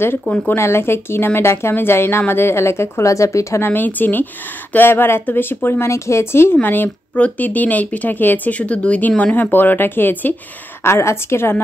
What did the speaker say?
কোন কোন এলাকায় কী নামে ডাকে আমি জানি না, আমাদের এলাকায় খোলাজা পিঠা নামেই চিনি। তো এবার এত বেশি পরিমাণে খেয়েছি, মানে প্রতিদিন এই পিঠা খেয়েছি, শুধু 2 দিন মনে হয় পরোটা খেয়েছি। আর আজকের রান্না।